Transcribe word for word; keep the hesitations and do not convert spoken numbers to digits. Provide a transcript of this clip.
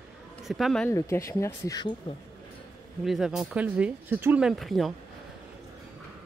C'est pas mal le cachemire, c'est chaud, quoi. Vous les avez en col V. C'est tout le même prix, hein.